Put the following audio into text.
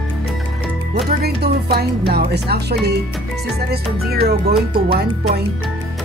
What we're going to find now is actually, since that is from 0 going to 1.